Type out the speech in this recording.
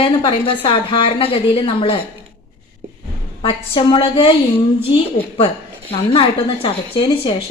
എന്ന് പറയുമ്പോൾ സാധാരണഗതിയിൽ നമ്മൾ പച്ചമുളക്, ഇഞ്ചി, ഉപ്പ് നന്നായിട്ടൊന്ന് ചതച്ചതിന് ശേഷം.